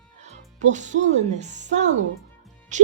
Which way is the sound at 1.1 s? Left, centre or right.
Right.